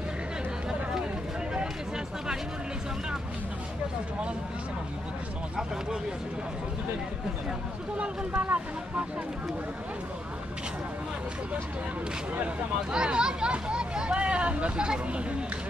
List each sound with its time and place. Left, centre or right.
8.3 s speech: right
12.9 s speech: right